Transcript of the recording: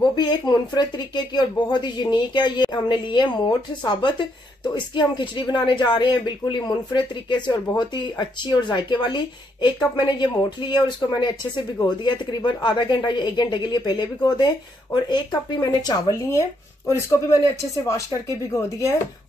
वो भी एक मुनफरिद तरीके की और बहुत ही यूनिक है। ये हमने लिए मोठ साबत, तो इसकी हम खिचड़ी बनाने जा रहे हैं बिल्कुल ही मुनफरिद तरीके से और बहुत ही अच्छी और जायके वाली। एक कप मैंने ये मोठ ली है और इसको मैंने अच्छे से भिगो दिया, तकरीबन आधा घंटा या एक घंटे के लिए पहले भिगो दें। और एक कप ही मैंने चावल लिए हैं और इसको भी मैंने अच्छे से वॉश करके भिगो दिया है।